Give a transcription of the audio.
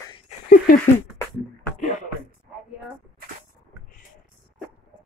Adiós.